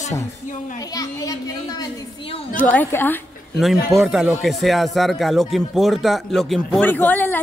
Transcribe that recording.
Ella quiere una bendición. Yo es que, ah. No importa lo que sea, Zarca, lo que importa, lo que importa. Frijoles la